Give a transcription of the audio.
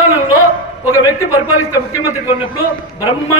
ఒక వ్యక్తి పరిపాలిస్తే ముఖ్యమంత్రిగా ఉన్నప్పుడు బ్రహ్మ.